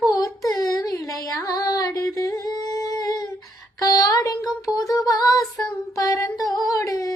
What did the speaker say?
பூத்து விளையாடுது. காடெங்கும் புது வாசம் பறந்தோடு.